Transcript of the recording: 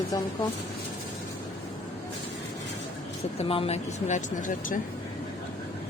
Jedzonko. Co to mamy? Jakieś mleczne rzeczy.